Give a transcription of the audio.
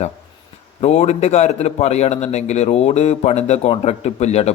റോഡിന്റെ കാര്യത്തിൽ പറയുകയാണെന്നുണ്ടെങ്കിൽ റോഡ് പണിത കോൺട്രാക്ട് ഇപ്പോൾ ഇല്ല കേട്ടോ.